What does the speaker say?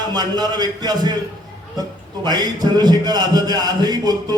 मांडणारा व्यक्ती असेल तर तो भाई चंद्रशेखर आझाद आहे. आजही बोलतो.